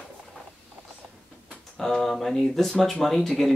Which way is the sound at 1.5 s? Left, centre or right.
Centre.